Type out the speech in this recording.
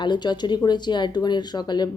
আলু চচ্চড়ি করেছি আর একটুখানি সকালে।